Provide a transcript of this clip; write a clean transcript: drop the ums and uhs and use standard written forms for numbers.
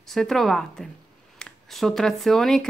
Se trovate sottrazioni che